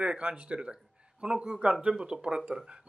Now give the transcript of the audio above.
感じてるだけ。この空間全部取っ払ったら、